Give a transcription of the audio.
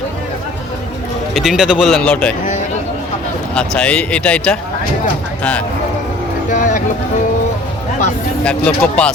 এই তিনটা তো বললেন লটে। আচ্ছা, এটা এটা হ্যাঁ। এটা 1 লক্ষ 5। 1 লক্ষ 5।